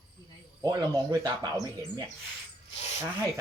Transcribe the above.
เพราะเรามองด้วยตาเปล่าไม่เห็นเนี่ย ถ้าให้